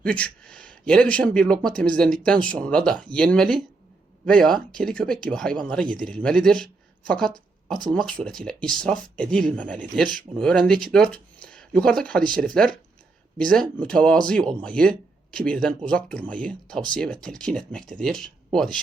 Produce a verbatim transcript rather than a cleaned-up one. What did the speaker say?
Üç. Yere düşen bir lokma temizlendikten sonra da yenmeli veya kedi köpek gibi hayvanlara yedirilmelidir. Fakat atılmak suretiyle israf edilmemelidir. Bunu öğrendik. Dört. Yukarıdaki hadis-i şerifler bize mütevazi olmayı, kibirden uzak durmayı tavsiye ve telkin etmektedir. Bu hadis-i